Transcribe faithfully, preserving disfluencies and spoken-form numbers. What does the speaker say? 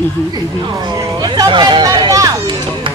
It's okay to let it out.